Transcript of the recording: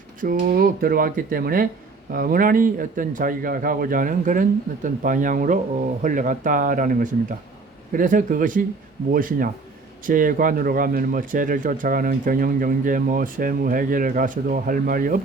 쭉 들어왔기 때문에 무난히 어떤 자기가 가고자 하는 그런 어떤 방향으로 흘러갔다라는 것입니다. 그래서 그것이 무엇이냐? 재관으로 가면 뭐 재를 쫓아가는 경영경제, 뭐 세무회계를 가서도 할 말이.